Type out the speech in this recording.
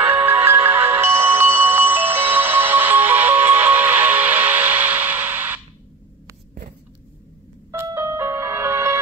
(no speech)